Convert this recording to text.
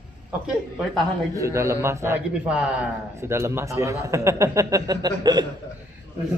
Okay, boleh tahan lagi. Sudah lemas ah. Give me five. Sudah lemas dia. Tak.